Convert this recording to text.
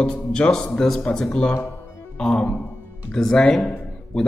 Just this particular design.